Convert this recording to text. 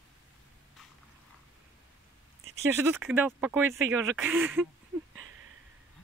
Все ждут, когда успокоится ежик.